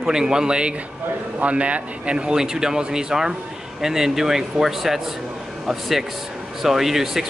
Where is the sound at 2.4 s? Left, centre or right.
Centre.